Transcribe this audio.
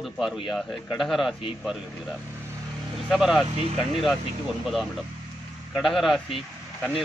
பார்வையாக கடகராசியை பார்வையிடுகிறார். ரிஷபராசி கன்னிராசிக்கு 9ஆம் இடம். கடகராசி கன்னி.